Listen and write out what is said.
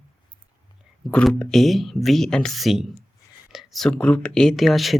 Group A, B and C. So group এতে আছে।